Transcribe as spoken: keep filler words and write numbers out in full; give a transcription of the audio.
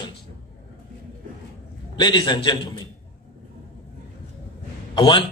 Ladies and gentlemen, I want.